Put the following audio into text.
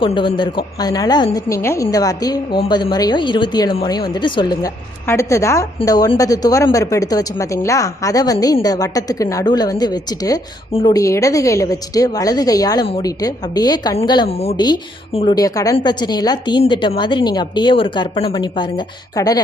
கொண்டு வந்திருக்கோம். அதனால் வந்துட்டு நீங்கள் இந்த வார்த்தையை 9 முறையோ 27 முறையோ வந்துட்டு சொல்லுங்கள். அடுத்ததாக இந்த 9 துவரம்பருப்பு எடுத்து வச்சோம் பார்த்தீங்களா, அதை வந்து இந்த வட்டத்துக்கு நடுவில் வந்து வச்சுட்டு உங்களுடைய இடது கையில் வச்சுட்டு வலது கையால் மூடிட்டு அப்படியே கண்களை மூடி உங்களுடைய கடன் பிரச்சனையெல்லாம் தீர்ந்துட்ட மாதிரி நீங்கள் அப்படியே ஒரு கற்பனை பண்ணி பாருங்கள். கடன்.